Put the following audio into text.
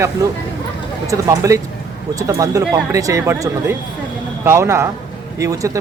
ఉచిత మందులు పంపిణీ చేయబడుచున్నది. కావున ఈ ఉచిత.